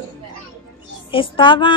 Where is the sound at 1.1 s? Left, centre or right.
Left.